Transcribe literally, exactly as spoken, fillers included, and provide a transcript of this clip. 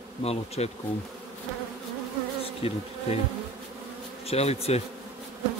Malo četkom skinuti te pčelice.